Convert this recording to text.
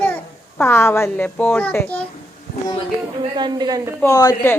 പാവല്ലേ, പോട്ടെ. കണ്ട് കണ്ട് പോട്ടെ.